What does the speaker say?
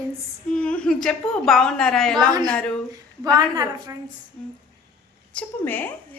చెప్పు, బాగున్నారా? ఎలా ఉన్నారు? బాగున్నారా ఫ్రెండ్స్? చెప్పు మే.